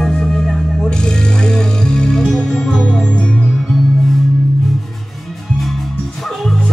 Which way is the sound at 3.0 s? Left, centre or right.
Left.